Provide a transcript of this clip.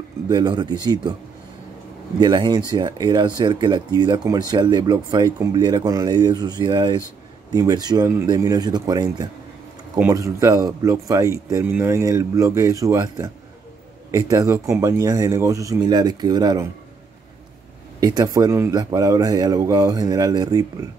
de los requisitos de la agencia era hacer que la actividad comercial de BlockFi cumpliera con la Ley de Sociedades de Inversión de 1940. Como resultado, BlockFi terminó en el bloque de subasta. Estas dos compañías de negocios similares quebraron. Estas fueron las palabras del abogado general de Ripple.